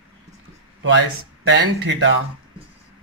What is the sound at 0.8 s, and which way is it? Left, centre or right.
Speech, right.